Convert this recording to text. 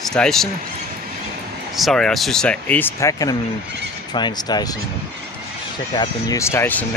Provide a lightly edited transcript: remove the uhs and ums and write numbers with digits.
Station. Sorry, I should say East Pakenham train station. Check out the new station.